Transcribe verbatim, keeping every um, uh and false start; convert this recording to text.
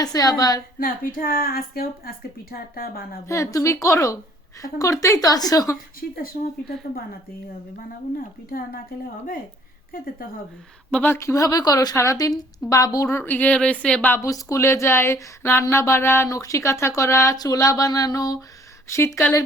আছে আবার। না, পিঠা আজকেও, আজকে পিঠাটা বানাবো। হ্যাঁ, তুমি করো, করতেই তো আসো। শীতের সময় পিঠা তো বানাতেই হবে, বানাবো না? পিঠা না খেলে হবে? খেতে তো হবে। বাবা, কিভাবে করো সারাদিন? বাবুর ইয়ে রয়েছে, বাবু স্কুলে যায়, রান্না বাড়া, নকশি কাঁথা করা, চোলা বানানো, শীতকালের।